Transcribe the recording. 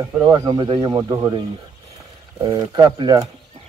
Переважно ми даємо догори їх. Капля.